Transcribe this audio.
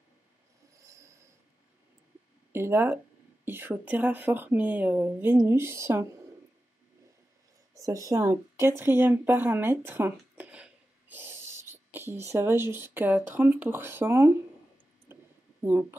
Et là, il faut terraformer Vénus. Ça fait un quatrième paramètre qui ça va jusqu'à 30%. Il y a un